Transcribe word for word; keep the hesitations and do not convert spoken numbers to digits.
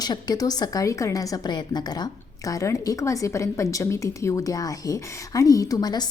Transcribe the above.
शक्यतो सकाळी करण्याचा प्रयत्न करा, कारण एक वाजेपर्यंत पंचमी तिथी उद्या आहे आणि तुम्हाला.